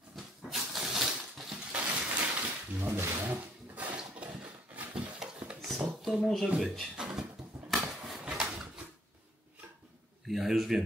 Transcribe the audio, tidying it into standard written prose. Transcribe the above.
No dobra. Co to może być? Ja już wiem.